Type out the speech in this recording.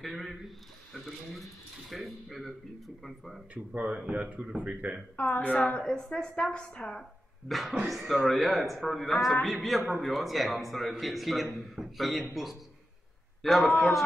Maybe at the moment. 2K, may that be 2.5? 2 point, yeah, 2 to 3K. Yeah. So is this dumpster? Dumpster, yeah, it's probably dumpster. We are probably also dumpster at least. He need boost. Yeah, but fortunately.